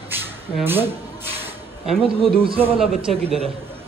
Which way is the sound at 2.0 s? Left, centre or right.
Right.